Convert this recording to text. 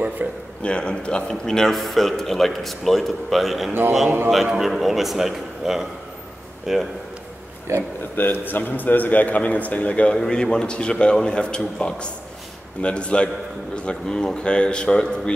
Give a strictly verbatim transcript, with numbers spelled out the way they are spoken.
Worth it. Yeah, and I think we never felt uh, like exploited by anyone. like No, no, no. we were always like, uh, yeah. Yeah. The, sometimes there's a guy coming and saying like, oh, I really want a T-shirt, but I only have two bucks. And then it's like, it's like mm, okay, sure, we.